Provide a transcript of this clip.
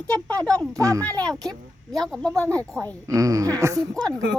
จำปาดงพอมาแล้วคลิปเดี๋ยวก็บ่เบิ่งให้ข่อย 50 คนก็บ่